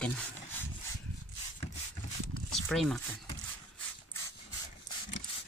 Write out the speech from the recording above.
Spray makan.